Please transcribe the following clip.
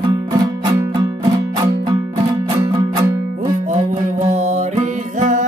اوف آورواری.